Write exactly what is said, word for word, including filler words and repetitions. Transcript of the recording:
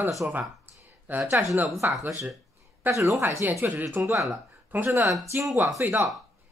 的说法，呃，暂时呢无法核实。但是陇海线确实是中断了，同时呢，京广隧道。